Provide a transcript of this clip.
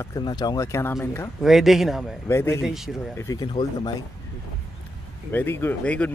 करना चाहूँगा, क्या नाम है इनका? वैदेही नाम है। Vaidehi. Shiroya. If you can hold the mic. Very good, very good.